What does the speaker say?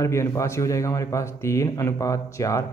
भी अनुपात हो जाएगा हमारे पास 3:4।